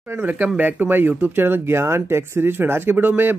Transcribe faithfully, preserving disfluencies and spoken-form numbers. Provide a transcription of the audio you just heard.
Friend, welcome back to my YouTube channel Gyan tech series. Friend, आज के video में।